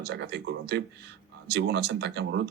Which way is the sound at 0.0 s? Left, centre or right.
Right.